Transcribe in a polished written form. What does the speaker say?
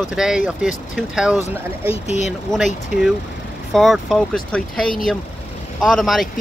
Today of this 2018 182 Ford Focus Titanium automatic.